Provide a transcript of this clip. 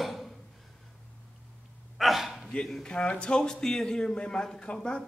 Getting kind of toasty in here, man. Might have to come about.